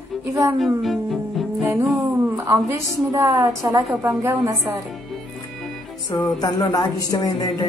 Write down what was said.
Even నేను అంబరీష్ మీద చాలా కోపంగా ఉన్నా సార్. సో తనలో నాకు ఇష్టమైంది ఏంటంటే.